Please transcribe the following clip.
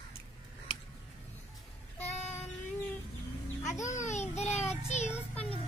அதுவும் இதில் வச்சு யூஸ் பண்ணது.